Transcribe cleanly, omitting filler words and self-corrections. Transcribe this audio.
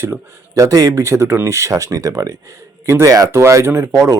যাতে বিছে দুটো নিঃশ্বাস নিতে পারে। কিন্তু এত আয়োজনের পরও।